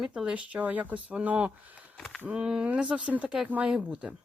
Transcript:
Помітили, що якось воно не зовсім таке, як має бути.